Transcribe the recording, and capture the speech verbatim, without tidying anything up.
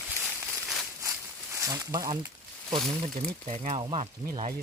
บางบางอันต้นหนึ่งมันจะมีแตกงาออกมาจะมีหลายอยู่